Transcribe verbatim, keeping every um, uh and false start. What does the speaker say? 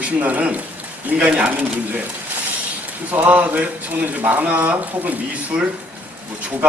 욕심나는 인간이 아닌 존재. 그래서 아, 네, 저는 이제 만화 혹은 미술, 뭐 조각.